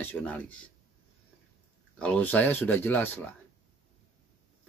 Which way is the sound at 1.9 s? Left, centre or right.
Centre.